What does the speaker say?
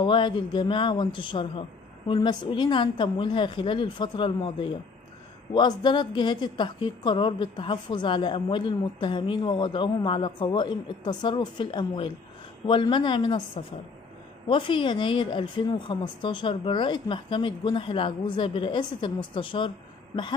قواعد الجماعة وانتشارها والمسؤولين عن تمويلها خلال الفترة الماضية. وأصدرت جهات التحقيق قرار بالتحفظ على أموال المتهمين ووضعهم على قوائم التصرف في الأموال والمنع من السفر. وفي يناير 2015 برأت محكمة جنح العجوزة برئاسة المستشار محمد.